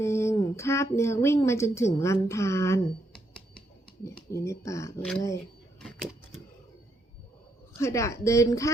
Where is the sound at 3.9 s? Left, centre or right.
Centre.